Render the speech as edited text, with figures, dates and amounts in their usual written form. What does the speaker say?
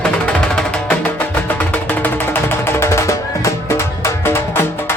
(no speech)